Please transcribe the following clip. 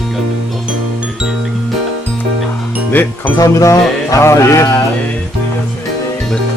시간 정도 소요될 예정입니다. 네, 감사합니다. 네, 아, 예. 네, 안녕하세요. 네.